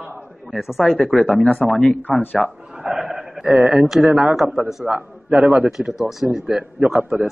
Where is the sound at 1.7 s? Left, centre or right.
Left.